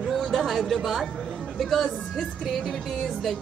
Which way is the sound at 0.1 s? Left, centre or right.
Centre.